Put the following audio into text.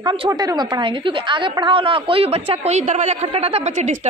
हम छोटे रूम में पढ़ाएंगे, क्योंकि आगे पढ़ाओ ना, कोई भी बच्चा कोई दरवाज़ा खटखटाता, बच्चे डिस्टर्ब।